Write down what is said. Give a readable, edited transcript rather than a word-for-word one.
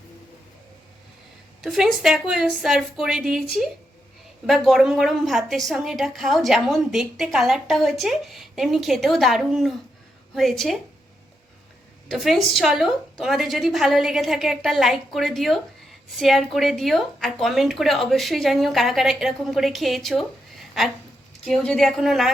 তো ফ্রেন্ডস দেখো, সার্ভ করে দিয়েছি। বা গরম গরম ভাতের সঙ্গে এটা খাও, যেমন দেখতে কালারটা হয়েছে তেমনি খেতেও দারুণ হয়েছে। তো ফ্রেন্ডস চলো, তোমাদের যদি ভালো লেগে থাকে একটা লাইক করে দিও, শেয়ার করে দিও, আর কমেন্ট করে অবশ্যই জানিও কারা কারা এরকম করে খেয়েছো। আর কেউ যদি এখনও না